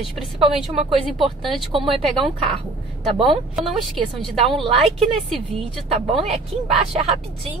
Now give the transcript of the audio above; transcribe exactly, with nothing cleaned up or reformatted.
Principalmente uma coisa importante como é pegar um carro, tá bom? Não esqueçam de dar um like nesse vídeo, tá bom? É aqui embaixo, é rapidinho.